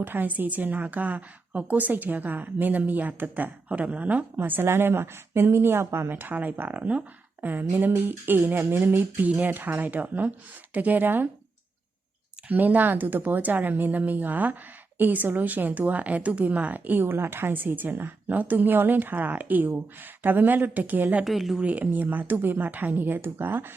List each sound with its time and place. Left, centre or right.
0.0 s a woman's voice: right
4.4 s speech: right
6.1 s speech: right
12.5 s speech: right
21.2 s speech: centre
21.6 s speech: right